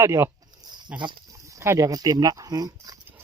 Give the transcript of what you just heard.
าวเดียว นะครับ ข้าวเดียวก็เต็มละ